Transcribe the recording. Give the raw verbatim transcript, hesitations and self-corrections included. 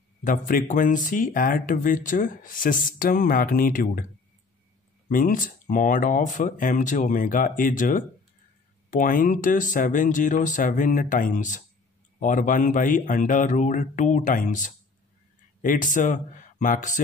The frequency at which system magnitude means mod of M J omega is zero point seven zero seven times or one by under root two times its maximum.